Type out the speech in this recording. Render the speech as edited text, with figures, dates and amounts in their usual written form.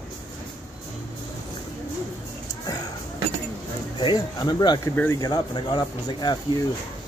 Hey, I remember I could barely get up, and I got up and was like, F you.